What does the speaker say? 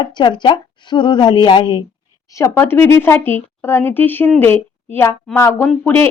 चर्चा सुरू झाली आहे. शपथविधीसाठी प्रणिती शिंदे या मागून पुढे.